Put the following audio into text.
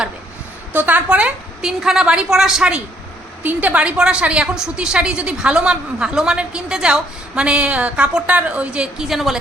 পারবে। তো তারপরে তিনখানা বাড়ি পরা শাড়ি, তিনটে বাড়ি পরা শাড়ি। এখন সুতির শাড়ি যদি ভালো মানের কিনতে যাও, মানে কাপড়টার ওই যে কী যেন বলে।